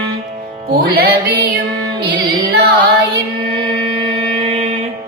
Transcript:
புலவியும் இல்லாயின்.